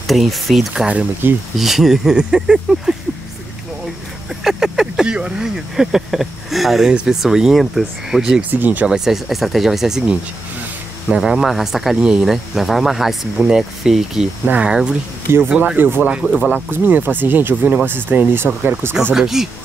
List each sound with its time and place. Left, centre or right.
0.0 s speech: centre
1.2 s speech: right
1.6 s speech: centre
4.5 s speech: centre
8.4 s speech: right
8.8 s speech: centre
15.3 s speech: right
16.0 s speech: centre
16.7 s speech: right
19.1 s speech: centre